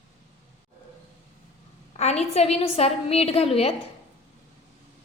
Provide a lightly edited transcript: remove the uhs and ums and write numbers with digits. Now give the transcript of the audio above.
आणि चवीनुसार मीठ घालूयात.